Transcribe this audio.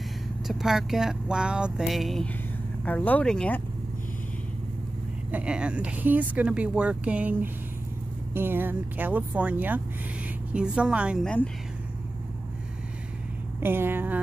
To park it while they are loading it. And he's going to be working in California. He's a lineman. And